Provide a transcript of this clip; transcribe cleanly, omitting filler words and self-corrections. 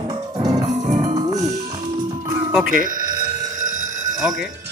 Ooh. Okay. Okay.